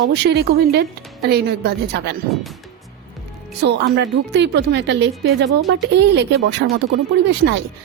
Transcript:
অবশ্যই recommended Renwick বাঁধে যাবেন। সো আমরা ঢুকতেই প্রথমে একটা লেক পেয়ে যাব, বাট এই লেকে বসার মতো কোনো পরিবেশ নাই।